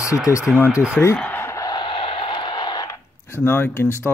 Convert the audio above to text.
Testing 1 2 3. So now you can start.